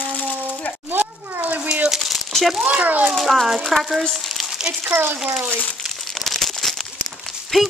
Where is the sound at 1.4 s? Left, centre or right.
Right.